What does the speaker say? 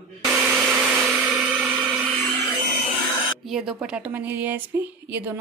ये 2 पोटैटो मैंने लिया है इसमें, ये दोनों।